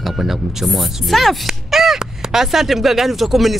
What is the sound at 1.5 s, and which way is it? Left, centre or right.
Speech, centre.